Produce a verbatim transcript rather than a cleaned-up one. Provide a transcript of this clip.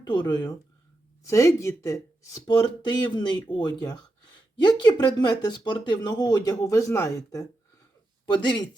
Культурою. Це, діти, спортивний одяг. Які предмети спортивного одягу ви знаєте? Подивіться.